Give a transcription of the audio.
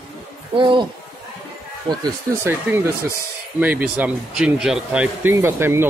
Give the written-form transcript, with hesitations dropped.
Well, what is this? I think this is maybe some ginger type thing, but I'm not